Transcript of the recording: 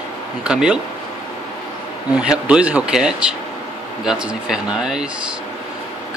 Um camelo, dois Hellcat, Gatos Infernais.